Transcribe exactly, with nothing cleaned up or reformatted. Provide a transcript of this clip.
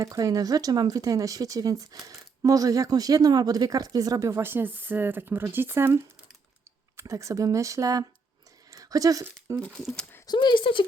Kolejne rzeczy mam Witaj na świecie, więc może jakąś jedną albo dwie kartki zrobię właśnie z takim rodzicem. Tak sobie myślę. Chociaż w sumie jestem ciekawa,